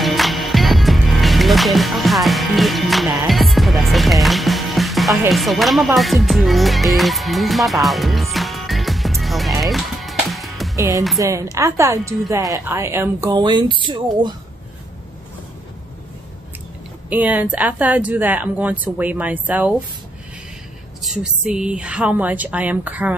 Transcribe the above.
Looking a hot mess, but that's okay. Okay, so what I'm about to do is move my bowels. Okay. And then after I do that, I'm going to weigh myself to see how much I am currently.